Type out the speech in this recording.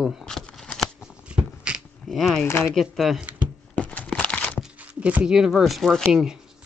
Yeah, you got to get the universe working.